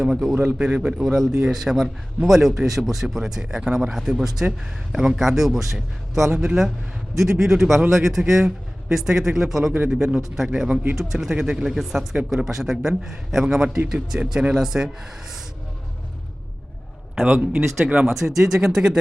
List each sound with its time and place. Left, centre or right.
0.0 s a man's voice: centre
17.5 s speech: centre
18.0 s a man's voice: centre